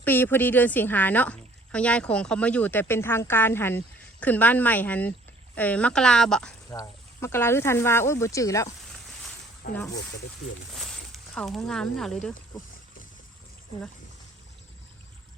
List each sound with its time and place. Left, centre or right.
0.0 s speech: centre
8.9 s a sound: centre
9.6 s speech: left
10.8 s speech: centre